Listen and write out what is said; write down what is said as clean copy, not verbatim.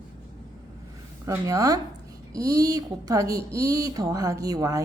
그러면 2 곱하기 2 더하기